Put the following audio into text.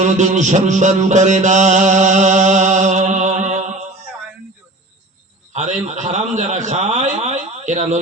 কোনদিন সম্মান করে না। হারাম যারা খায় এরা।